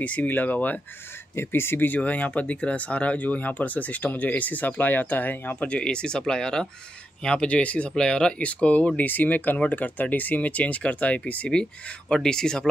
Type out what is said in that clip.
PCB लगा हुआ है। ये पीसीबी जो है यहाँ पर दिख रहा है सारा, जो यहाँ पर से सिस्टम जो एसी सप्लाई आता है, यहाँ पर जो एसी सप्लाई आ रहा, यहाँ पर जो एसी सप्लाई आ रहा, इसको वो डीसी में कन्वर्ट करता है, डीसी में चेंज करता है पीसीबी, और डीसी सप्लाई।